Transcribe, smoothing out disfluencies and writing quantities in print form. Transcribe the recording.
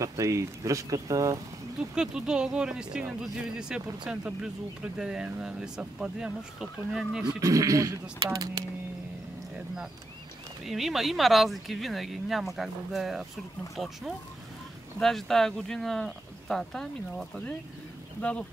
И дръжката. Докато долу-горе не стигне до 90% близо определение, нали, съвпадемо, защото не всичко може да стане еднакво. Има разлики винаги, няма как да е абсолютно точно. Даже тая година, миналата де, дадохме.